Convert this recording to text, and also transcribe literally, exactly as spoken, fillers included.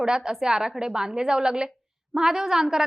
आठवड्यात असे आराखडे बांधले जाऊ लागले. महादेव जानकर.